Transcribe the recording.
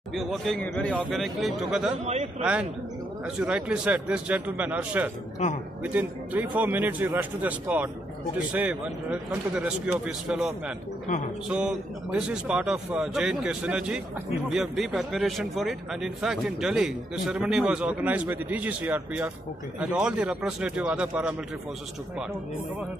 We are working very organically together, and as you rightly said, this gentleman Arshad, within 3-4 minutes he rushed to the spot to save and come to the rescue of his fellow man. So this is part of J&K synergy. We have deep admiration for it, and in fact in Delhi the ceremony was organized by the DGCRPF and all the representative other paramilitary forces took part.